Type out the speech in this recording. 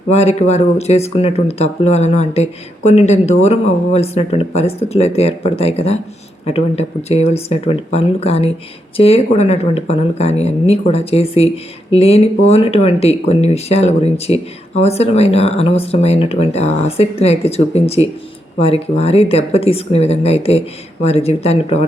వారికి వారు చేసుకున్నటువంటి తప్పుల వలన అంటే కొన్నింటిని దూరం అవ్వవలసినటువంటి పరిస్థితులు అయితే ఏర్పడతాయి కదా. అటువంటప్పుడు చేయవలసినటువంటి పనులు కానీ చేయకూడనటువంటి పనులు కానీ అన్నీ కూడా చేసి లేనిపోనటువంటి కొన్ని విషయాల గురించి అవసరమైన అనవసరమైనటువంటి ఆ ఆసక్తిని అయితే చూపించి వారికి వారే దెబ్బ తీసుకునే విధంగా అయితే వారి జీవితాన్ని.